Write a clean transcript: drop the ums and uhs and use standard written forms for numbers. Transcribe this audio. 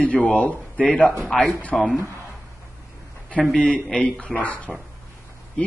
Individual data item can be a cluster.